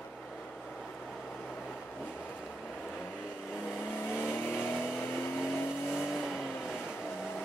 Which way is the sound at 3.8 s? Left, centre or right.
Left.